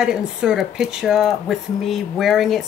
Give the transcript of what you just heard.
I insert a picture with me wearing it.